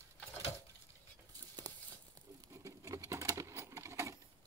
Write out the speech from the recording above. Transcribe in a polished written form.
(no speech)